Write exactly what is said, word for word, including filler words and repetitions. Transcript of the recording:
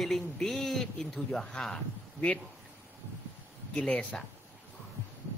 Feeling deep into your heart with kilesa.